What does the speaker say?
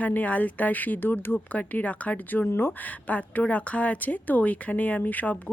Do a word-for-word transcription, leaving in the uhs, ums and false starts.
এখানে আলতা, সিঁদুর, ধূপকাঠি রাখার জন্য পাত্র রাখা আছে, তো ওইখানে আমি সবগুলো।